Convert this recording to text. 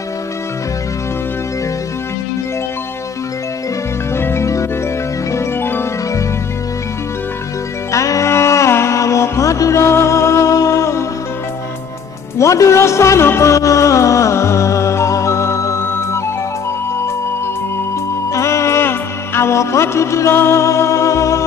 Àwọn kan dúró, wọ́n dúró sọ́nà kan. Àwọn kan tún dúró.